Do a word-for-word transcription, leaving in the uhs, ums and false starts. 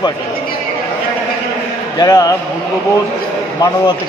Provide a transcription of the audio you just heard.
Party যারা মূল্যবোধ, মানবতা।